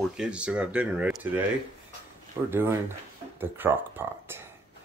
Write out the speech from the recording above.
Four kids still have dinner ready. Today, we're doing the crock pot.